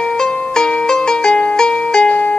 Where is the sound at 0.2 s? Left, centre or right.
Centre.